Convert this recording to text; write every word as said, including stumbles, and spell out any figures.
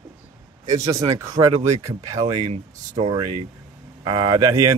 It's just an incredibly compelling story uh, that he ends.